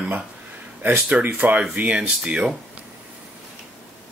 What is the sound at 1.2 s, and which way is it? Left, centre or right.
Speech, right.